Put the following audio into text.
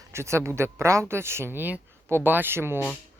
Чи це буде правда, чи ні, побачимо.